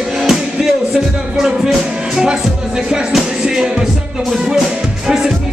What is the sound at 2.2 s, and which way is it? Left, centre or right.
Music, centre.